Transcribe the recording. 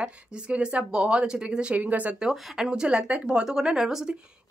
जिसकी वजह से आप बहुत अच्छे तरीके से शेविंग कर सकते हो। एंड मुझे लगता है कि बहुतों को ना नर्वस होती।